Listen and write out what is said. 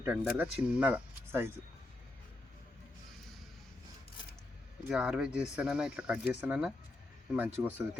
టెండర్గా చిన్నగా సైజు. ఇది హార్వెస్ట్ చేస్తానన్నా ఇట్లా కట్ చేస్తానన్నా ఇది మంచిగా వస్తుంది.